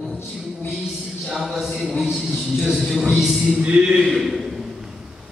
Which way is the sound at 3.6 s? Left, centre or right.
Centre.